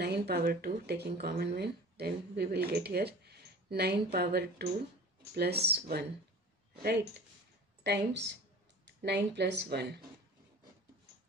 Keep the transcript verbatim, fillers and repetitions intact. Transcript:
nine power two taking common mean, then we will get here nine power two plus one, right, times nine plus one.